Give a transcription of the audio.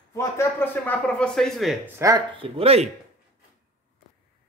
Vou até aproximar para vocês verem, certo? Segura aí.